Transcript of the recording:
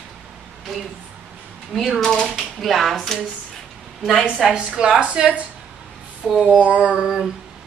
With mirror glasses, nice size closet for.